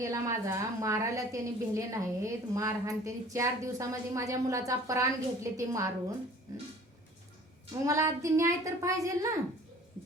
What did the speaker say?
गेला माझा, मारायला त्याने भेले नाहीत, मारहाण त्यांनी 4 दिवसामध्ये माझ्या मुलाचा प्राण घेतले ते मारून. मग मला आधी न्याय तर पाहिजे ना.